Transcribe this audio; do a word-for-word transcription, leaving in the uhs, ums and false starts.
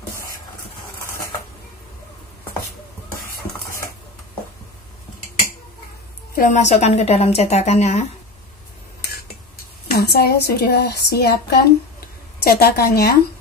Kita masukkan ke dalam cetakannya. Nah, saya sudah siapkan cetakannya.